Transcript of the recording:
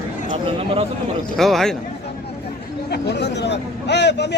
आपला नंबर असेल ना बरोबर? हो, आहे ना.